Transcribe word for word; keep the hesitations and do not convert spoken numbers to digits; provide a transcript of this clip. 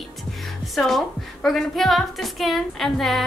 So we're gonna peel off the skin and then